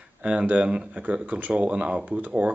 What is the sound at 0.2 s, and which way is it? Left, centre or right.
Speech, right.